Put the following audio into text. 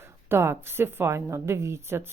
Так, все файно, дивіться.